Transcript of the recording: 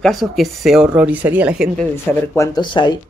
Casos que se horrorizaría la gente de saber cuántos hay.